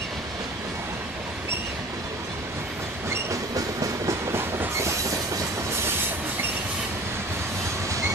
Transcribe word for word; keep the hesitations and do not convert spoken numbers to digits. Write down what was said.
(no speech)